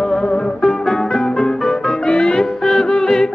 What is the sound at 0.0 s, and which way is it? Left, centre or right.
Music, centre.